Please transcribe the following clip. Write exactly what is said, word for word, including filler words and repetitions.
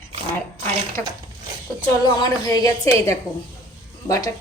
আর আরেকটা। তো চলো, আমার হয়ে গেছে। এই দেখো বাটার।